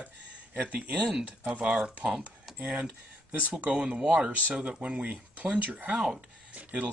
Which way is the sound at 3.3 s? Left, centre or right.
Right.